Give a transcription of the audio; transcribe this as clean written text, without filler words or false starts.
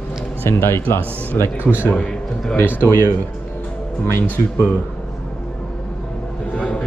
Sendai class light cruiser, destroyer, minesweeper.